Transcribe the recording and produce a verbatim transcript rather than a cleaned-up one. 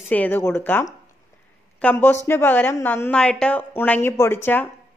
ചെയ്ത് കൊടുക്കാം. കമ്പോസ്റ്റിന് പകരം നന്നായിട്ട് ഉണങ്ങിപ്പൊടിച്ച